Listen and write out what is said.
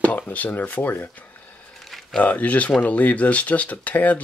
Tautness in there for you. You just want to leave this just a tad